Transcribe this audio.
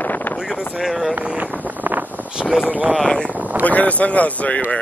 Look at this hair, honey. She doesn't lie. What kind of sunglasses are you wearing?